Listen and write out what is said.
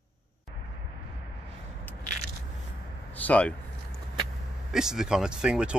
So, this is the kind of thing we're talking.